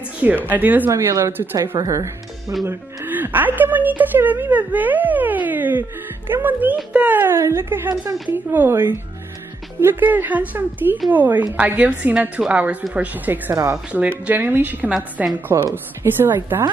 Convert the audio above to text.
It's cute. I think this might be a little too tight for her. But look. Ay, qué bonita se ve mi bebé. Qué bonita. Look at handsome T-boy. Look at handsome T-boy. I give Cena 2 hours before she takes it off. Genuinely, she cannot stand close. Is it like that?